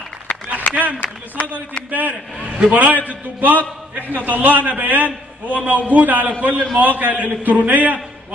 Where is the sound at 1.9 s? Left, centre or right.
Right.